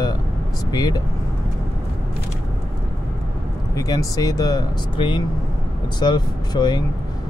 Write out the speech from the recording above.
Speed. You can see the screen itself showing.